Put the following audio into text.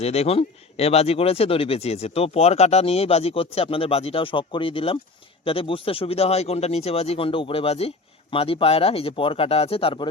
দেখুন এ বাজি করেছে, দড়ি পেঁচিয়েছে। তো পর কাটা নিয়েই বাজি করছে। আপনাদের বাজিটাও শখ করিয়ে দিলাম যাতে বুঝতে সুবিধা হয় কোনটা নিচে বাজি কোনটা উপরে বাজি। মাদি পায়রা, এই যে পর কাটা আছে, তারপরে।